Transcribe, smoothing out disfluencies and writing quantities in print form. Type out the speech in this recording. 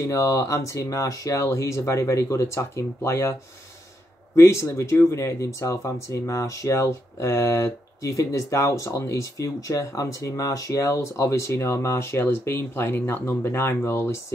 You know, Anthony Martial, he's a very, very good attacking player. Recently rejuvenated himself, Anthony Martial. Do you think there's doubts on his future, Anthony Martial's? Obviously, you know, Martial has been playing in that number 9 role this